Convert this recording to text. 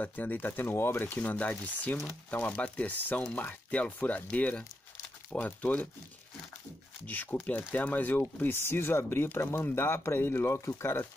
Tá tendo obra aqui no andar de cima. Tá uma bateção, martelo, furadeira, porra toda. Desculpem até, mas eu preciso abrir para mandar para ele logo, que o cara.